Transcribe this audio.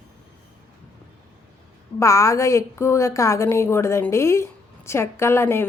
బాగా ఎక్కువగా కాగనీయకూడదండి చెక్కలు అనేవి.